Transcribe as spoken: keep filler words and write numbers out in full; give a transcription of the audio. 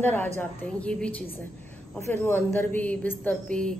अंदर आ जाते हैं, ये भी चीज़ें। और फिर वो अंदर भी बिस्तर पे।